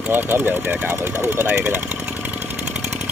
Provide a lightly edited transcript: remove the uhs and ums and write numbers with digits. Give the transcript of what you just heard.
Nó sớm giờ kìa cào từ chỗ tới đây cả nhà.